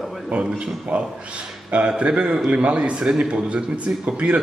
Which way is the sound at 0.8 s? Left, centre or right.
Right.